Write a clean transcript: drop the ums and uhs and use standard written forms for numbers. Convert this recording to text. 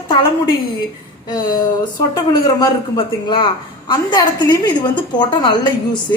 தலைமுடி சொட்டை விழுகிற மாதிரி இருக்கும் பார்த்தீங்களா, அந்த இடத்துலையுமே இது வந்து போட்டால் நல்ல யூஸ்.